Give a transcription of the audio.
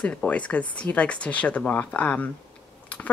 The boys, because he likes to show them off.